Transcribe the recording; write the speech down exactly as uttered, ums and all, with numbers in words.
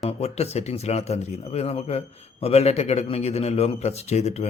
ഒറ്റ സെറ്റിങ്സിലാണ് തന്നിരിക്കുന്നത്. അപ്പോൾ ഇത് നമുക്ക് മൊബൈൽ ഡാറ്റ ഒക്കെ എടുക്കണമെങ്കിൽ ഇതിന് ലോങ് പ്രസ് ചെയ്തിട്ട്.